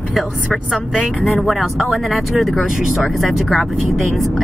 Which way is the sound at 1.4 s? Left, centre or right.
Centre.